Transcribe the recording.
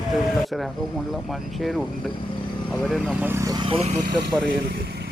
ഉള്ള സ്നേഹമുള്ള മനുഷ്യരുണ്ട്. അവരെ നമ്മൾ എപ്പോഴും കുറ്റം പറയരുത്.